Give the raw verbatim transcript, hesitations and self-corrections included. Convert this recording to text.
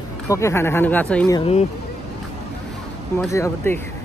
पक्कै खाना खानु गएको छ यिनीहरू। म चाहिँ अब त्यही।